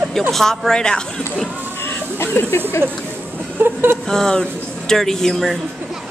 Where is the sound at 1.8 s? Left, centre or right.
Left.